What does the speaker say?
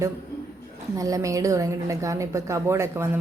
നല്ല മേട് തുടങ്ങിയിട്ടുണ്ട്. കാരണം ഇപ്പോൾ കബോർഡൊക്കെ വന്ന്.